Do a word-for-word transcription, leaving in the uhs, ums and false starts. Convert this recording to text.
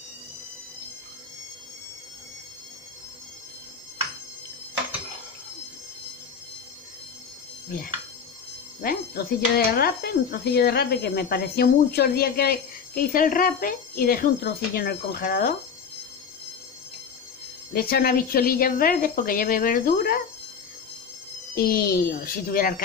Mira, ¿ves? Un trocillo de rape, un trocillo de rape que me pareció mucho el día que, que hice el rape y dejé un trocillo en el congelador. Le eché unas habichuelillas verdes porque lleve verdura y si tuviera el